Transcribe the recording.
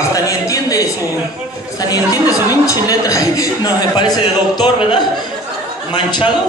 Hasta ni entiende su pinche letra. No, me parece de doctor, ¿verdad? Manchado.